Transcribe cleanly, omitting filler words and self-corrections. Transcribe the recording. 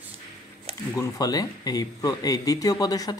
গুণফলে এই দ্বিতীয় পদের সাথে।